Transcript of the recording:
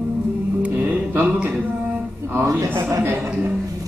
Okay, don't look at it. Oh yes, okay.